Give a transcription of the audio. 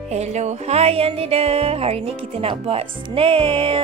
Hello, hi Young Leader. Hari ni kita nak buat snail.